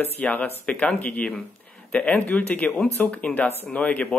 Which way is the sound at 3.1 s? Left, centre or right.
Left.